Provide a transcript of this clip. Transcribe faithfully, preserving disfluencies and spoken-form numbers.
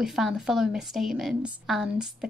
We found the following misstatements and the